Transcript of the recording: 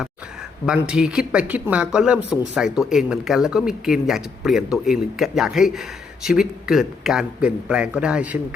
บางทีคิดไปคิดมาก็เริ่มสงสัยตัวเองเหมือนกัน แล้วก็มีเกณฑ์อยากจะเปลี่ยนตัวเองหรืออยากให้ชีวิตเกิดการเปลี่ยนแปลงก็ได้เช่น